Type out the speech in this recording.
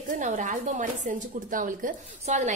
நான் ஒரு ஆல்பம் மாதிரி செஞ்சு கொடுத்தேன் அவளுக்கு. ஸோ அதை நான்